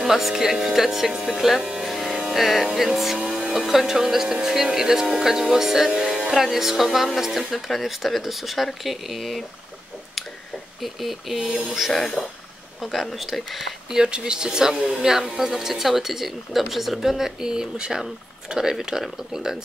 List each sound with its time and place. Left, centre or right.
0.0 s speech: centre
1.8 s music: centre
3.6 s speech: centre
10.8 s speech: centre
11.9 s speech: centre
12.8 s speech: centre
13.9 s speech: right